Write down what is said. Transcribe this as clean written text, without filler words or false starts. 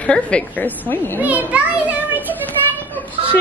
Perfect for swinging. We bellies over to the magical park.